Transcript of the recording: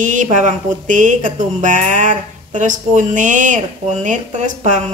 Bawang putih, ketumbar, terus kunir, terus bawang.